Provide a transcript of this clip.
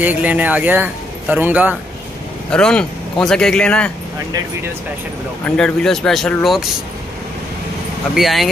Cake लेने आ गया तरुण का। तरुण कौन सा केक लेना है? 100 video special vlog. 100 video special vlogs अभी आएंगे।